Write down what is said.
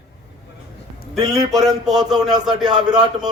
दिल्लीपर्यंत पोहोचवण्यासाठी हा विराट.